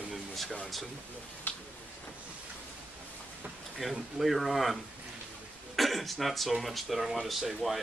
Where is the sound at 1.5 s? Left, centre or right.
Left.